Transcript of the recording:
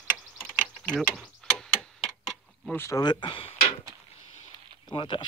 Yep, most of it. Let that